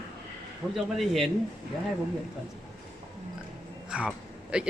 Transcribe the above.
ผมยังไม่ได้เห็น เดี๋ยวให้ผมเห็นก่อนสิ ครับ